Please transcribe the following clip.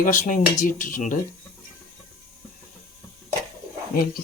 കഷ്ണം ഇഞ്ചി ഇട്ടിട്ടുണ്ട്. എനിക്ക്.